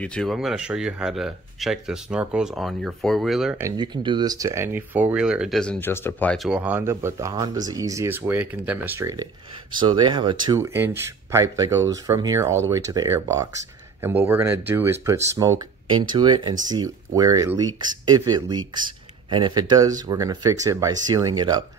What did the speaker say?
YouTube, I'm going to show you how to check the snorkels on your four-wheeler, and you can do this to any four-wheeler. It doesn't just apply to a Honda, but the Honda's the easiest way I can demonstrate it. So they have a 2-inch pipe that goes from here all the way to the airbox, and what we're going to do is put smoke into it and see where it leaks, if it leaks, and if it does, we're going to fix it by sealing it up.